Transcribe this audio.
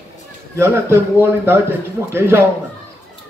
Yog leej twg mus ua li ntawd ces tsis muaj kev zoo na.